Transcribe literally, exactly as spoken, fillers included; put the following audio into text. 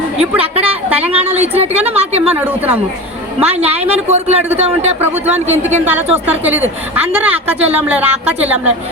ఇప్పుడు అక్కడ తెలంగాణలో ఇచ్చినట్టుగానే మాకు ఇమ్మని అడుగుతున్నాము. మా న్యాయమైన కోరికలు అడుగుతూ ఉంటే ప్రభుత్వానికి ఎందుకు అలా చూస్తారో తెలియదు. అందరూ అక్క చెల్లెంలేరు, అక్క చెల్లెంలే.